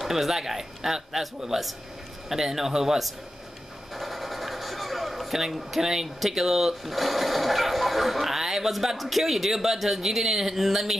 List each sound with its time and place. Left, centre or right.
0.0 s speech: centre
3.9 s a sound: centre
5.8 s speech: centre